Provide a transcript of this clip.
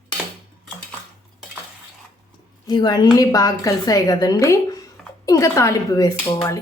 ఇవన్నీ బాగా కలిసాయి కదండి. ఇంకా తాలింపు వేసుకోవాలి.